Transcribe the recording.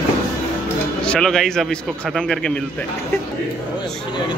चलो गाइस अब इसको ख़त्म करके मिलते हैं।